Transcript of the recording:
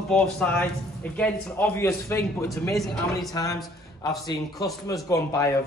Both sides. Again, it's an obvious thing, but it's amazing how many times I've seen customers go and buy a